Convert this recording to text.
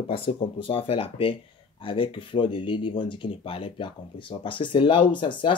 Parce que Compressor a fait la paix avec Fleur de Lille, ils vont dire qu'il ne parlait plus à Compressor. Parce que c'est là où ça.